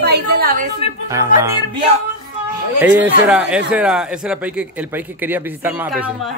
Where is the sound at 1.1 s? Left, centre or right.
Centre.